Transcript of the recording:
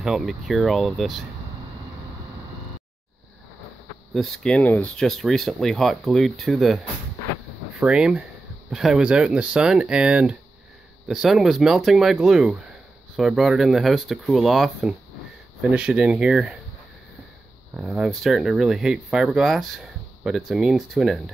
Help me cure all of this. This skin was just recently hot glued to the frame, but I was out in the sun and the sun was melting my glue. So I brought it in the house to cool off and finish it in here. I'm starting to really hate fiberglass, but it's a means to an end.